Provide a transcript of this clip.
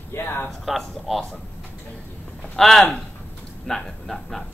Yeah. This class is awesome. Thank you. Not.